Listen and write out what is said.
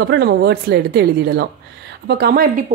அப்புறம் நம்ம வேர்ட்ஸில் எடுத்து எழுதிடலாம். அப்போ கமா எப்படி?